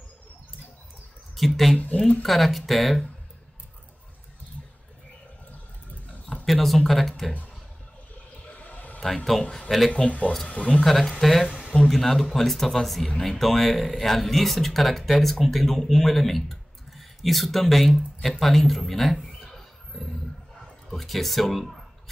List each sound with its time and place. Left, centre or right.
1.3 s speech: centre
6.4 s speech: centre
8.5 s a sound: left
9.0 s speech: centre
10.0 s speech: left
10.8 s speech: centre
20.9 s speech: centre